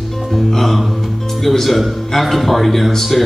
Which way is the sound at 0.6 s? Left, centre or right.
Centre.